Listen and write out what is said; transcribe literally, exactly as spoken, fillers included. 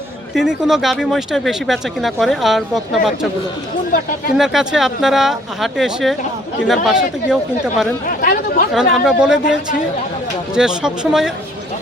তিনি কোনো গাভী মহিষটাই বেশি বেচা কিনা করে আর বকনা বাচ্চাগুলো। তিনার কাছে আপনারা হাটে এসে তিনার বাসাতে গিয়েও কিনতে পারেন, কারণ আমরা বলে দিয়েছি যে সবসময়।